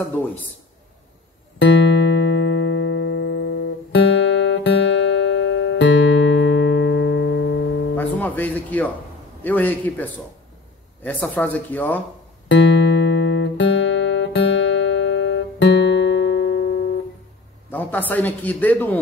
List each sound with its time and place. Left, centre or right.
1.6 s music: left
7.9 s music: centre
9.4 s speech: centre
11.1 s speech: centre
12.4 s music: left
17.6 s a man's voice: centre